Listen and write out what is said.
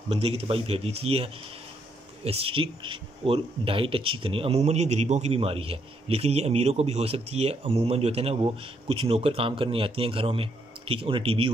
बंदे की तबाही फेर दी। इसलिए स्ट्रिक्ट और डाइट अच्छी करनी। अमूमन ये गरीबों की बीमारी है, लेकिन ये अमीरों को भी हो सकती है। अमूमन जो होता है ना, वो कुछ नौकर काम करने आते हैं घरों में, ठीक है, उन्हें टीबी।